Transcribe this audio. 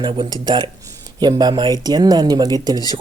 ಹೊಂದಿದ್ದಾರೆ ಎಂಬ ಮಾಹಿತಿಯನ್ನು ನಿಮಗೆ ತಿಳಿಸಿಕೊಡುತ್ತೇನೆ.